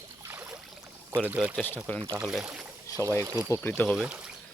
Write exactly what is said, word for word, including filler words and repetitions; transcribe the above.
করে দেওয়ার চেষ্টা করেন, তাহলে সবাই একটু উপকৃত হবে।